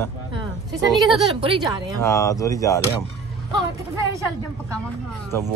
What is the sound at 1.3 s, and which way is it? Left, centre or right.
Speech, centre.